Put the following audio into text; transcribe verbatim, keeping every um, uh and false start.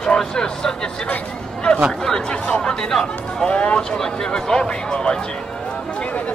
再需要新嘅士兵一齊過嚟接受訓練啦！冇錯啦，企去嗰邊嘅位置。